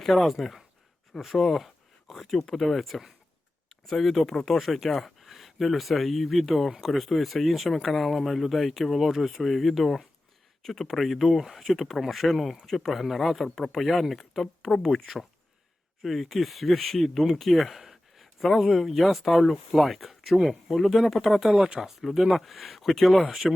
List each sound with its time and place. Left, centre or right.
0.0 s speech: centre
16.0 s speech: centre
21.5 s speech: right
21.8 s speech: centre